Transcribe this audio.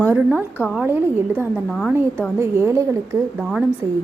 மறுநாள் காலையில் எழுத அந்த நாணயத்தை வந்து ஏழைகளுக்கு தானம் செய்யுங்க.